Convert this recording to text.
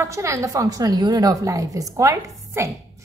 Structure and the functional unit of life is called cell.